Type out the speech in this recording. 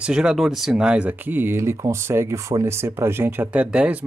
Esse gerador de sinais aqui, ele consegue fornecer para a gente até 10